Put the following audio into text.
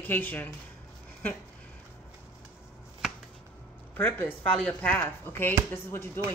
Vacation. Purpose, follow your path, okay? This is what you're doing.